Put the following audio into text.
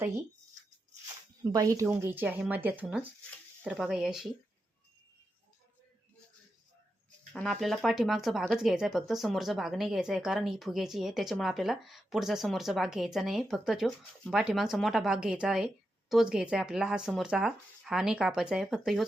आता ही बाही ठेवून घ्यायची आहे मध्यातूनच. तर बघा ही अशी, आणि आपल्याला पाठीमागचा भागच घ्यायचा आहे, फक्त समोरचा भाग नाही घ्यायचा आहे, कारण ही फुग्याची आहे, त्याच्यामुळे आपल्याला पुढचा समोरचा भाग घ्यायचा नाही, फक्त जो पाठीमागचा मोठा भाग घ्यायचा आहे तोच घ्यायचा आहे आपल्याला. हा समोरचा हा नाही कापायचा आहे, फक्त ह्योच.